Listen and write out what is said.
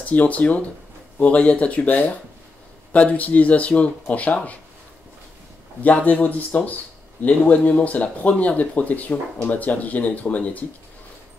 Pastille anti-ondes, oreillette à tube à air, pas d'utilisation en charge, gardez vos distances, l'éloignement c'est la première des protections en matière d'hygiène électromagnétique.